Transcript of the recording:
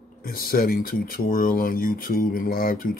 and setting tutorial on YouTube and live tutorial.